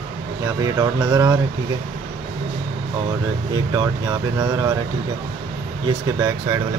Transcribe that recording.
यहाँ पे ये डॉट नज़र आ रहा है, ठीक है, और एक डॉट यहाँ पे नज़र आ रहा है, ठीक है। ये इसके बैक साइड वाले।